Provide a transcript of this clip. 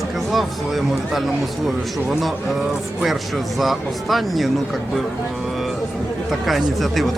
Сказав в своєму вітальному слові, що воно вперше за останні, ну, как би, така ініціатива.